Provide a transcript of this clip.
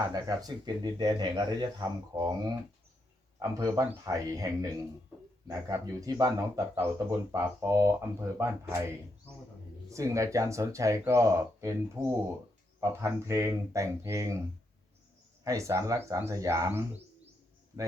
นะครับ ซึ่งเป็นดินแดนแห่งอารยธรรมของ อำเภอบ้านไผ่แห่งหนึ่ง นะครับ อยู่ที่บ้านหนองตับเต่าตำบลป่าปออำเภอบ้านไผ่ ซึ่งอาจารย์สนชัยก็เป็นผู้ประพันธ์เพลงแต่งเพลง ให้สารรักสารสยาม